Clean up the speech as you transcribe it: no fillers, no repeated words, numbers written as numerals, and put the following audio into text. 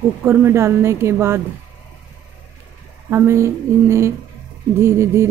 Cooker में डालने के बाद हमें इन्हें धीरे धीरे।